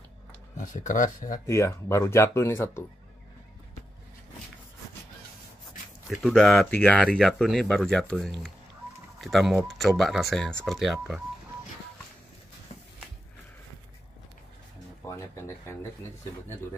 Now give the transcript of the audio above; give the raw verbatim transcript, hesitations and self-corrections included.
Masih keras ya. Iya, baru jatuh ini satu. Itu udah tiga hari jatuh nih, baru jatuh ini. Kita mau coba rasanya seperti apa. Pohonnya pendek-pendek, ini disebutnya durian.